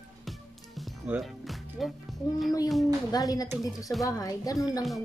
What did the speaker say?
Wala. Kung ano yung ugali natin dito sa bahay, ganun lang ang